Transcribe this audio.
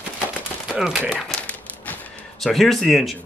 Okay, so here's the engine.